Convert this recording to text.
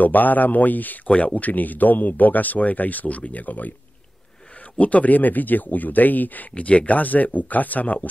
Dobara mojih koja učinih domu Boga svojega i službi njegovoj. U to vrijeme vidjeh u Judeji gdje gaze u kacama u